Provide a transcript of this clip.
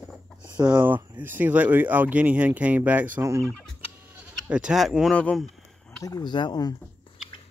So it seems like our guinea hen came back, something attacked one of them. I think it was that one.